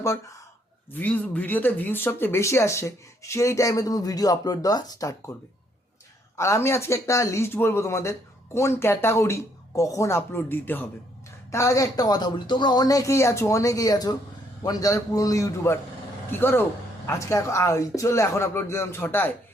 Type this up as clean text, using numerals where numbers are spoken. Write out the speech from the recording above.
পর ভিউজ, ভিডিওতে ভিউজ সবচেয়ে বেশি আসছে, সেই টাইমে তুমি ভিডিও আপলোড দেওয়া স্টার্ট করবে। আর আমি আজকে একটা লিস্ট বলবো তোমাদের, কোন ক্যাটাগরি কখন আপলোড দিতে হবে। তার আগে একটা কথা বলি, তোমরা অনেকেই আছো মানে যারা পুরনো ইউটিউবার, কী করো, আজকে ইচ্ছে হলো এখন আপলোড দিলাম 6টায়।